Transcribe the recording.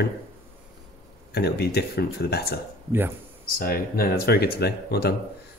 And it'll be different for the better. Yeah. So, no, that's very good today. Well done.